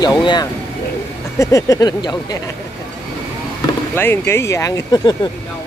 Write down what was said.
Dụ nha. Đừng dụ nha. Lấy 1 ký về ăn.